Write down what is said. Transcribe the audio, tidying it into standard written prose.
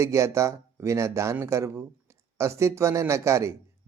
જ્ઞાતા વિના દાન કરવું, અસ્તિત્વને નકારી.